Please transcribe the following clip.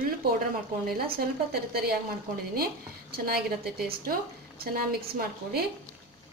Full powder ಮಾಡ್ಕೊಂಡಿಲ್ಲ, ಸ್ವಲ್ಪ ತರಿತರಿಯಾಗಿ ಮಾಡ್ಕೊಂಡಿದ್ದೀನಿ. ಚೆನ್ನಾಗಿರುತ್ತೆ ಟೇಸ್ಟು. ಚೆನ್ನಾಗಿ ಮಿಕ್ಸ್ ಮಾಡ್ಕೊಳ್ಳಿ.